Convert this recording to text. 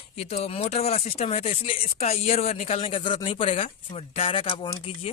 ये तो मोटर वाला सिस्टम है तो इसलिए इसका ईयर वेयर निकालने का जरूरत नहीं पड़ेगा। इसमें डायरेक्ट आप ऑन कीजिए।